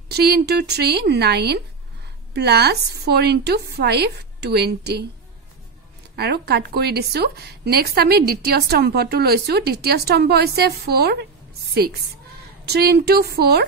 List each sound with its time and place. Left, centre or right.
0.1 s a woman's voice: right
6.1 s a woman's voice: right